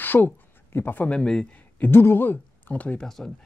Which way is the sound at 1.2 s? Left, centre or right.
Centre.